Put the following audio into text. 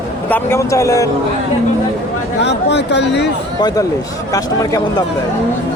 দাম কেমন চাইলেন? দাম 45। 45। কাস্টমার কেমন দাম দেয়?